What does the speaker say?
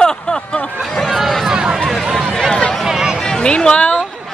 Meanwhile,